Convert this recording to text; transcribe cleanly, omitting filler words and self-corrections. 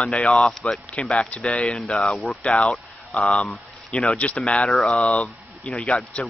Monday off, but came back today and worked out. You know, just a matter of, you know, you got to